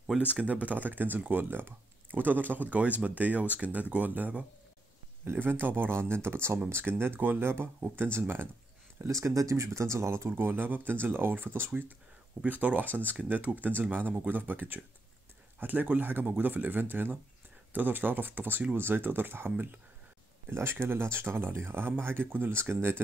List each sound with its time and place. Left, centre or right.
0.7 s speech: right
5.2 s speech: right
9.0 s speech: right
10.3 s speech: right
12.4 s speech: right